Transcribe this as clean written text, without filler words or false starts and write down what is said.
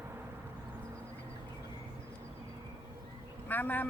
มามา